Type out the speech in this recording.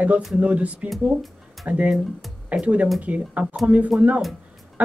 I got to know those people, and then I told them, okay, I'm coming for now.